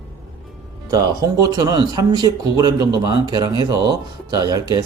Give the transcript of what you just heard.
자, 홍고추는 39g 정도만 계량해서 자, 얇게